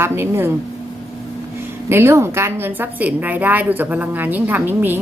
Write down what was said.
นิดนึง ในเรื่องของการเงินทรัพย์สินรายได้ดูจากพลังงานยิ่งทำยิ่งมี